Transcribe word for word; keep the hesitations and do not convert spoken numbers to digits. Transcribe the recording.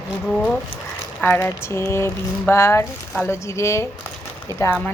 গুঁড়ো, আর আছে ভিমবার, কালো জিরে। এটা আমার।